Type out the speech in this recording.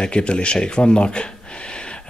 Elképzeléseik vannak.